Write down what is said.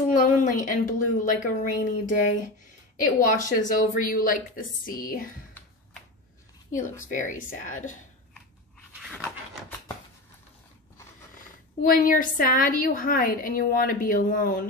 Lonely and blue like a rainy day. It washes over you like the sea. He looks very sad. When you're sad, you hide and you want to be alone.